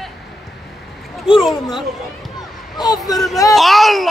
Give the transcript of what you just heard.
Vur oğlum lan. Aferin lan. Allah!